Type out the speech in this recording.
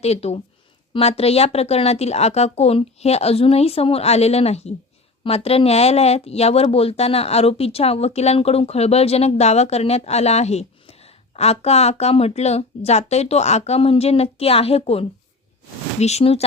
येतो. मात्र या प्रकरणातील आका कोण हे अजूनही समोर आलेलं नाही. मात्र न्यायालयात यावर बोलताना आरोपीच्या वकिलांकडून खळबळजनक दावा करण्यात आला आहे. आका आका म्हटलं जातंय तो आका म्हणजे नक्की आहे कोण? विष्णू.